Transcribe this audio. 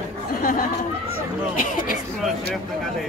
Irmão, esse projeto da galeria.